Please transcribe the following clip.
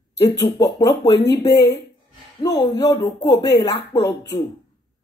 Edukpɔkplɔ kpoe nyi be ne woyɔ ɖoko be la kplɔ du.